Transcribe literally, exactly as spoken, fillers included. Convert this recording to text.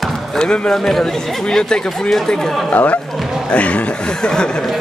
Et même la mère, elle disait, fous une tech, fous une tech. Ah ouais?